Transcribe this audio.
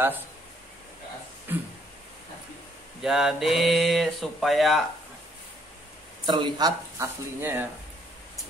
Jadi supaya terlihat aslinya ya.